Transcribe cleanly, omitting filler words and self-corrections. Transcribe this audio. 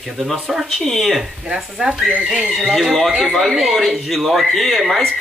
Aqui é dando uma sortinha. Graças a Deus, gente. Jiló aqui vale ouro, hein? Jiló aqui é mais